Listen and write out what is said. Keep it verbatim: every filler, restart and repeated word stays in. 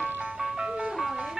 No.